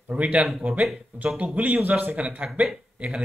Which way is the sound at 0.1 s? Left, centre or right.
Right.